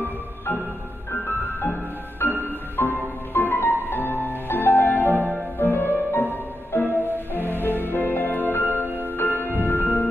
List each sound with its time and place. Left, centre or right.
1.2 s music: left
8.8 s music: right
9.1 s music: left